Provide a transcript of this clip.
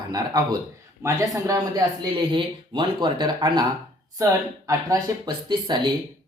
पाहणार आहोत. माझ्या संग्रहामध्ये असलेले हे 1 क्वार्टर आणा सन 1835 साली.